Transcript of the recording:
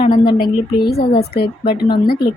ആണെന്നുണ്ടെങ്കിൽ പ്ലീസ് ആ subscribe button ഒന്ന് ക്ലിക്ക്.